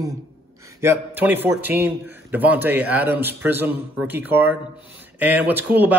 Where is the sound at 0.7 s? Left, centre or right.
Centre.